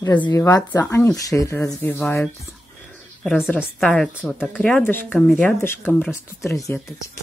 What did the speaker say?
Развиваться, они вширь развиваются, разрастаются вот так рядышком и рядышком растут розеточки.